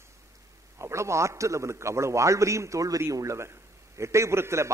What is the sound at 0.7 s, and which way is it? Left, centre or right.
A man's voice, right.